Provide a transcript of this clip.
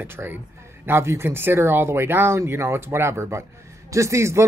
Trade. Now, if you consider all the way down, you know, it's whatever. But just these little